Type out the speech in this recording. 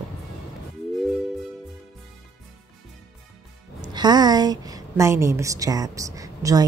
Hi, my name is Japs. Join